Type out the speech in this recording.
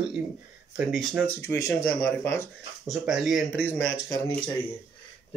Conditional situations है हमारे पास, उसे पहली एंट्रीज मैच करनी चाहिए।